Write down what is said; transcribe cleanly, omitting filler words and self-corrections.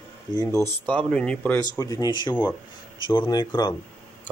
Windows ставлю, не происходит ничего. Черный экран.